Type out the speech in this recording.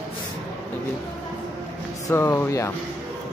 Maybe. So yeah.